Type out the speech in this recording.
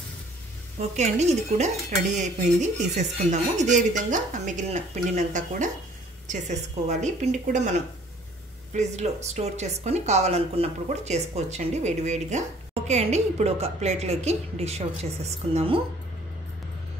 Okay అండి, ఇది కూడా రెడీ అయిపోయింది, తీసేసుకుందాము. ఇదే విధంగా మిగిలిన పిండినంతా కూడా చేసేసుకోవాలి. పిండి కూడా మనం ఫ్రిడ్జ్లో స్టోర్ చేసుకొని కావాలనుకున్నప్పుడు కూడా చేసుకోవచ్చండి వేడివేడిగా. ఓకే అండి, ఇప్పుడు ఒక ప్లేట్లోకి డిష్ అవుట్ చేసేసుకుందాము.